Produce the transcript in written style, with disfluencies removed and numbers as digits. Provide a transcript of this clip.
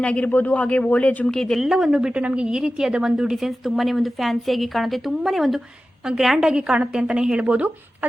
ಆಗಿರ್ಬೋದು, ಹಾಗೆ ಓಲೆ ಜುಮ್ಕಿ ಇದೆಲ್ಲವನ್ನು ಬಿಟ್ಟು ನಮಗೆ ಈ ರೀತಿಯಾದ ಒಂದು ಡಿಸೈನ್ಸ್ ತುಂಬಾ ಒಂದು ಫ್ಯಾನ್ಸಿಯಾಗಿ ಕಾಣುತ್ತೆ, ತುಂಬಾ ಒಂದು ಗ್ರ್ಯಾಂಡಾಗಿ ಕಾಣುತ್ತೆ ಅಂತಲೇ ಹೇಳ್ಬೋದು.